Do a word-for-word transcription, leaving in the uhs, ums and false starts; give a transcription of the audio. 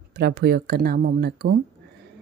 ప్రభు యొక్క నామమునకు.